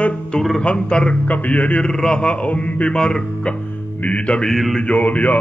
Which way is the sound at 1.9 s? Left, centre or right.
Centre.